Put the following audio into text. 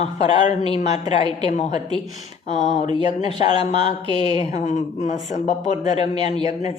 ફરાળની માત્ર આઇટમો હતી. યજ્ઞશાળામાં કે બપોર દરમિયાન યજ્ઞ.